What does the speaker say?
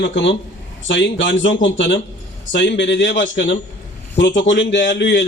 Kaymakamım, Sayın Garnizon Komutanım, Sayın Belediye Başkanım, protokolün değerli üyeleri,